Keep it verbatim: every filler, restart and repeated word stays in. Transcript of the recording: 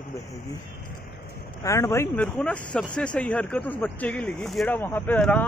बैठेगी। एंड भाई मेरे को ना सबसे सही हरकत उस बच्चे की लगी जेड़ा वहां पे आराम।